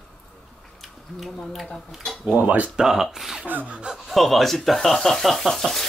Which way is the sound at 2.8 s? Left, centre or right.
Centre.